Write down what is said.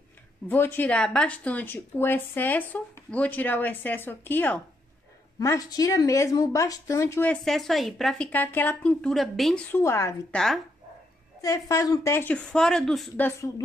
Vou tirar bastante o excesso, vou tirar o excesso aqui, ó. Mas tira mesmo bastante o excesso aí, pra ficar aquela pintura bem suave, tá? Você faz um teste fora do